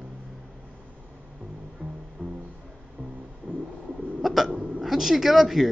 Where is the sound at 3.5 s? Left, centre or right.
Left.